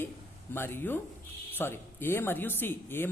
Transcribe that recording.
మరియు సారీ ఏ మరియు సి, ఏ.